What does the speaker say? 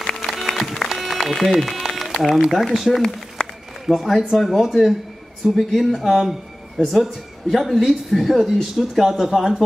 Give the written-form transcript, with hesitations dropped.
Okay, Dankeschön. Noch ein, zwei Worte zu Beginn. Ich habe ein Lied für die Stuttgarter verantwortlich.